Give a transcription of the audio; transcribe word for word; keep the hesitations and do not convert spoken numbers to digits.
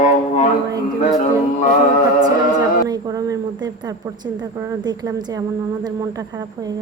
আবার একদিন আসবে। প্রথমে ভাবছিলাম যাবো না এই গরমের মধ্যে, তারপর চিন্তা করা দেখলাম যে আমার ননদের মনটা খারাপ হয়ে গেল।